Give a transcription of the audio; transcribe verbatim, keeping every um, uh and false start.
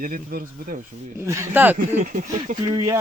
Єлі тебе розбудив, чоловік. Так. Клює.